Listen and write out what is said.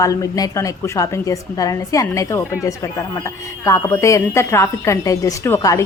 వాళ్ళు మిడ్ నైట్లోనే ఎక్కువ షాపింగ్ చేసుకుంటారనేసి అన్నీ అయితే ఓపెన్ చేసి పెడతారనమాట. కాకపోతే ఎంత ట్రాఫిక్ అంటే జస్ట్ ఒక అడుగు.